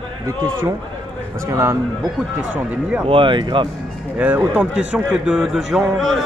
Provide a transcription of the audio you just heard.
Des questions, parce qu'il y en a beaucoup de questions, des milliards. Ouais, grave. Autant de questions que de gens.